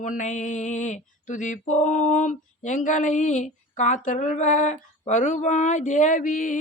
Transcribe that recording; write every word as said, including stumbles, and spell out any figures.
உன்னை துதிப்போம், எங்களை காத்தருள்வ வருவாய் தேவி.